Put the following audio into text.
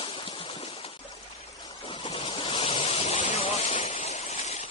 (no speech)